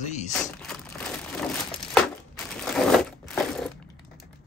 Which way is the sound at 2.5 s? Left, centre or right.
Centre.